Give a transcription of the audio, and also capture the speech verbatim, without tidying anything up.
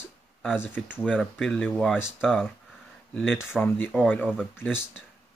as if it were a pearly white star lit from the oil of a blessed.